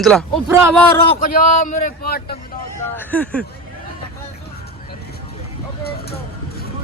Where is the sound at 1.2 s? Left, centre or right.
Left.